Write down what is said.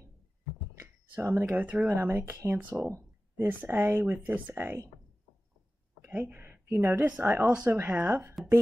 So I'm going to go through and I'm going to cancel this A with this A. Okay, if you notice, I also have B.